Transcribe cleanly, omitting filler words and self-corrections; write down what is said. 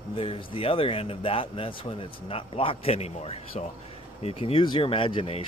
There's the other end of that, and that's when it's not blocked anymore. So you can use your imagination.